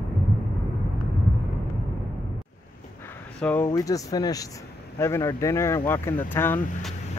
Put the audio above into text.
So we just finished having our dinner and walking the town.